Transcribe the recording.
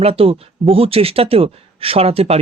তো বহু চেষ্টাতেও সরাতে পারি।